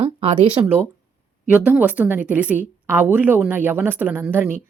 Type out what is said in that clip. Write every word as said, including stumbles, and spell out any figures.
ఆ దేశంలో యుద్ధం వస్తుందని తెలిసి ఆ ఊరిలో ఉన్న యవ్వనస్తులనందరినీ.